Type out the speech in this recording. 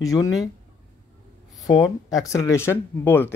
Uniform acceleration बोलते।